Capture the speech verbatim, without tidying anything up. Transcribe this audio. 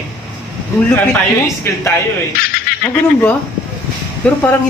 Ang lupit mo. Tayo, skilled tayo eh. Ah, ganun ba? Pero parang